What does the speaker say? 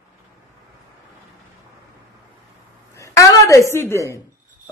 I no dey see them.